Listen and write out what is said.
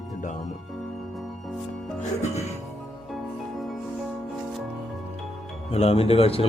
Dam. ഡാമിന്റെ കാഴ്ചകൾ.